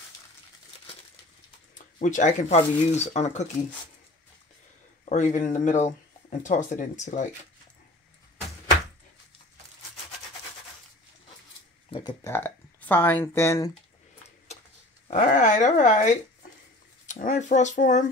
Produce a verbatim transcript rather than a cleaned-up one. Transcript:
which I can probably use on a cookie or even in the middle and toss it into, like, look at that. Fine, thin. All right, all right. All right, Frostform.